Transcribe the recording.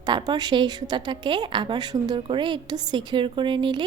তারপর সেই সুতাটাকে আবার সুন্দর করে একটু সিকিউর করে নিলে।